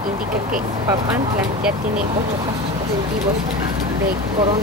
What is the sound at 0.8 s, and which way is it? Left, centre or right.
Speech, centre.